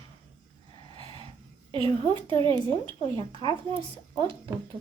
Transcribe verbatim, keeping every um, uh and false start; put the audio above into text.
Жовту резинку, яка в нас отут.